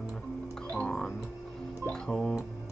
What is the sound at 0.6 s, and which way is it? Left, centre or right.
Music, centre.